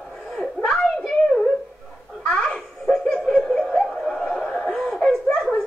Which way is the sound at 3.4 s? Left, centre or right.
Centre.